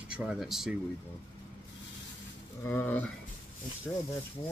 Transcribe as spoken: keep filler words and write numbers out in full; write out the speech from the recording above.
Try that seaweed one. Uh, there's still a bunch more.